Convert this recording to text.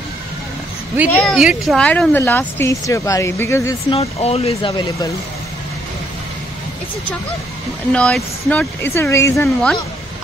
You tried on the last Easter party because it's not always available. It's a chocolate? No, it's not. It's a raisin one.